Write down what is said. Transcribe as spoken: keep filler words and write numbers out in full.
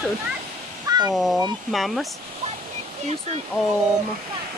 Oma, mammas. Īs un oma.